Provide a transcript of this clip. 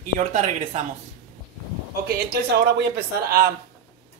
Y ahorita regresamos. Ok, entonces ahora voy a empezar a